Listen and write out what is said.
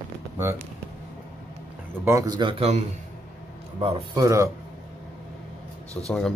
But the bunk is going to come about a foot up, so it's only going to